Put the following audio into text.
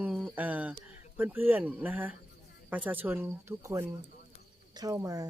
เพื่อนๆนะคะ ประชาชนทุกคน เข้ามา